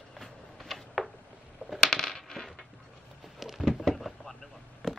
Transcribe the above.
ระเบิดควันด้วยว่ะ